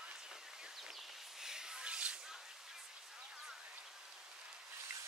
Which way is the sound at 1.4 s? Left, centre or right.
Centre.